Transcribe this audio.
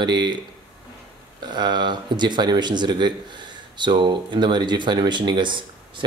மாதிரி GIF animations இருக்குது. So இந்த மாதிரி ஜிஃப் அனிமேஷன் நீங்கள்.